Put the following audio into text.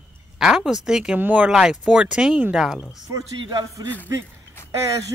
I was thinking more like $14. $14 for this big ass.